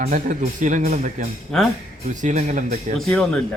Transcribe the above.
അണ്ണന്റെ ദുശീലങ്ങൾ എന്തൊക്കെയാണ്? ദുശീലങ്ങൾ എന്തൊക്കെയാണ്? ദുശീലമൊന്നുമില്ല.